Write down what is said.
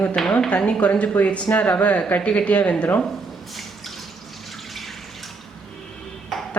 ஊற்றணும். தண்ணி குறைஞ்சி போயிடுச்சுன்னா ரவை கட்டி கட்டியாக வெந்துடும்.